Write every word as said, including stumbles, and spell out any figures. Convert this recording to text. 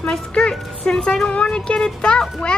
My skirt since I don't want to get it that wet.